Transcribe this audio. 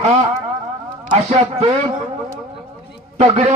अशा दोन तगड्या.